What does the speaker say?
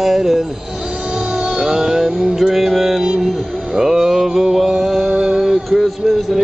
And I'm dreaming of a white Christmas. And